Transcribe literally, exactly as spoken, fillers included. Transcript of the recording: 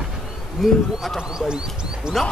Mungu atakubariki. Unapo